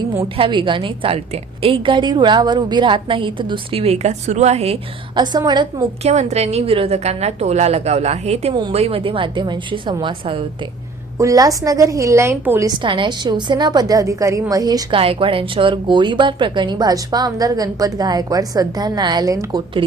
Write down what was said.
मोठ्या वेगाने चालते. एक गाडी रुळावर उभी राहत नाही तर दुसरी वेगात सुरू आहे, असं म्हणत मुख्यमंत्र्यांनी विरोधकांना टोला लगावला आहे. ते मुंबईमध्ये माध्यमांशी संवाद साधत होते. उल्हासनगर हिललाईन पोलीस ठाण्यात शिवसेना पदाधिकारी महेश गायकवाड यांच्यावर गोळीबार प्रकरणी भाजपा आमदार गणपत गायकवाड सध्या न्यायालयीन कोठडीत.